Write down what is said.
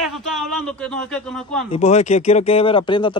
Eso están hablando que no sé qué, que no sé cuándo. Y pues es que yo quiero que Ever aprenda a